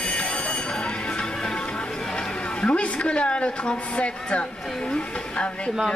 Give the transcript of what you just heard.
Louise Collin, le 37, avec.